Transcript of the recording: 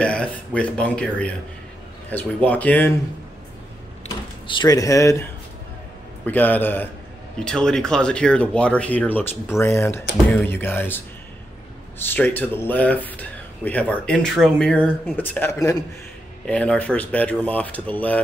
Bath with bunk area. As we walk in, straight ahead, we got a utility closet here. The water heater looks brand new, you guys. Straight to the left, we have our intro mirror, what's happening, and our first bedroom off to the left.